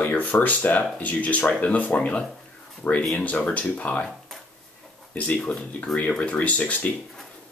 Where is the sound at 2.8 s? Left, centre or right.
Left.